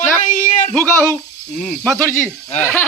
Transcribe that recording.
હું કહું મથુરજી. હા.